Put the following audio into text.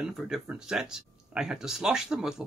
For different sets. I had to slosh them with the